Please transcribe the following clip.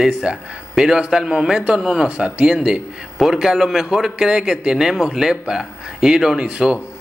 Pero hasta el momento no nos atiende, porque a lo mejor cree que tenemos lepra, ironizó.